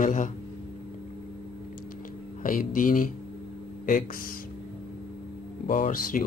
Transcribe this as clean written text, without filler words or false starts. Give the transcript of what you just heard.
هيديني x power 3.